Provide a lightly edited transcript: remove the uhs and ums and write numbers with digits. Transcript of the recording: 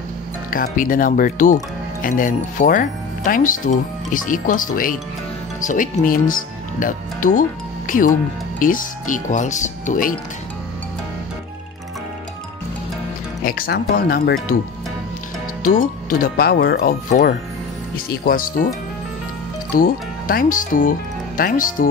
Copy the number 2, and then 4 times 2 is equals to 8. So it means that 2 cube is equals to 8. Example number 2. 2 to the power of 4 is equals to 2 times 2 times 2.